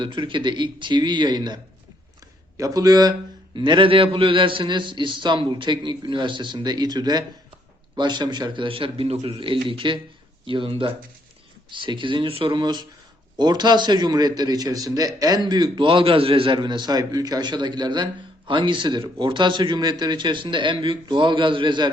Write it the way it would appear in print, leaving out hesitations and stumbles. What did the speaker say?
Türkiye'de ilk TV yayını yapılıyor. Nerede yapılıyor derseniz İstanbul Teknik Üniversitesi'nde, İTÜ'de başlamış arkadaşlar 1952 yılında. 8. sorumuz. Orta Asya Cumhuriyetleri içerisinde en büyük doğalgaz rezervine sahip ülke aşağıdakilerden hangisidir? Orta Asya Cumhuriyetleri içerisinde en büyük doğalgaz rezervi.